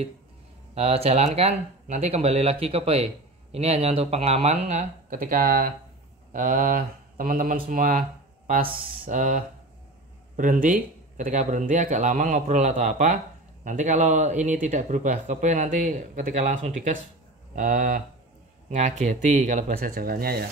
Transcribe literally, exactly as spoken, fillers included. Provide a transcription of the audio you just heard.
Dijalankan, nanti kembali lagi ke P. Ini hanya untuk pengaman, nah, ketika eh, teman-teman semua pas eh, berhenti, ketika berhenti agak lama ngobrol atau apa, nanti kalau ini tidak berubah ke P, nanti ketika langsung digas eh, ngageti kalau bahasa Jawanya ya.